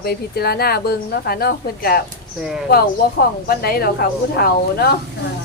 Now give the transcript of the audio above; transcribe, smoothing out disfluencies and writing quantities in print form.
ไปพิจารณาเบิ่งเนาะค่ะเนาะเพิ่นก็ แม่น เว้าบ่คล่องปานใดดอกค่ะผู้เฒ่าเนาะ